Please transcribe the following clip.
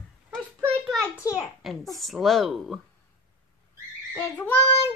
Let's put it right here. And slow. There's one.